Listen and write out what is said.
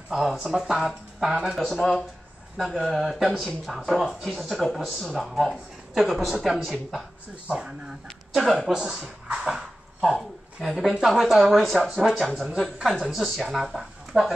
啊，什么打那个什么那个点心打什么？其实这个不是啦，哦，这个不是点心打，是霞拿打，这个也不是霞拿打，哦，哎，这边大会讲成是看成是霞拿打，我。